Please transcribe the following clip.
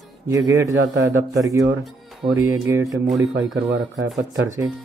ये गेट जाता है दफ्तर की ओर और ये गेट मॉडिफाई करवा रखा है पत्थर से।